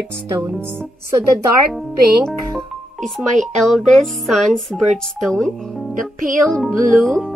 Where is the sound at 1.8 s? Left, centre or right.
Centre.